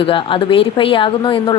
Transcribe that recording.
അത് വെരിഫൈ ആകുന്നു എന്നുള്ള.